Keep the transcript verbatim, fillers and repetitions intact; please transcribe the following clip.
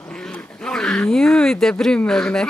Júj, de brümmögnek.